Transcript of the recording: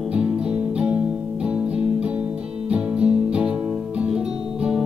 (no speech)